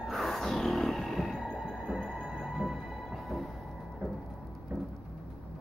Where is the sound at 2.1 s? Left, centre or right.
Centre.